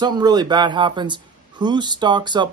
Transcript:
Something really bad happens, who stocks up